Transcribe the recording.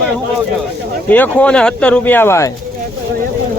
117 રૂપિયા ભાઈ.